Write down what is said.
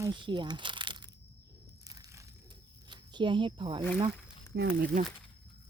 อยเขี่ย เขี่ยเห็ดเผาะแล้วเนาะ แนวนี้เนาะ